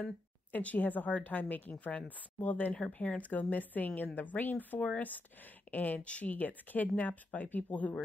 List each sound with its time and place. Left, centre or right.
0.5 s a woman's voice: left